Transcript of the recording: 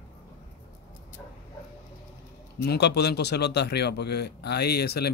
Nunca pueden coserlo hasta arriba porque ahí es el